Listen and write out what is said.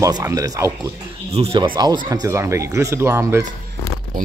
Was anderes, auch gut. Du suchst dir was aus, kannst dir sagen, welche Größe du haben willst. Und